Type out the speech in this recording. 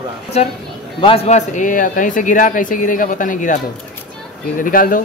Sir बस बस, ये कहीं से गिरा, कैसे गिरेगा पता नहीं, गिरा दो, ये निकाल दो।